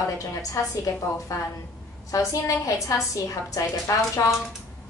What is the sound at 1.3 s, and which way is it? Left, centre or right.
A woman's voice, left.